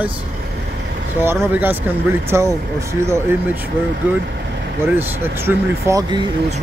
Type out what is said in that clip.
So I don't know if you guys can really tell or see the image very good, but it is extremely foggy. It was